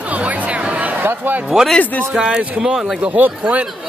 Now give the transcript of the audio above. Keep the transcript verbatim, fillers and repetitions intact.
That's why. What is this, guys? Come on, like the whole point.